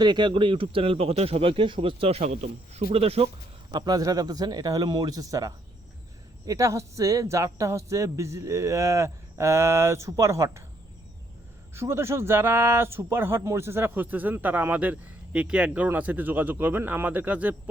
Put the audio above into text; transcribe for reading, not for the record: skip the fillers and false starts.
একে agro YouTube channel পক্ষ থেকে সবাইকে শুভেচ্ছা ও স্বাগতম। সুপ্রিয় দর্শক, আপনারা যেটা দেখতেছেন এটা হলো মরিচের চারা। এটা হচ্ছে জাতটা হচ্ছে সুপার হট। সুপ্রিয় দর্শক, যারা সুপার হট মরিচের চারা খুঁজতেছেন তারা আমাদের একে এগ্রো নার্সারিতে যোগাযোগ করবেন। আমাদের কাছে।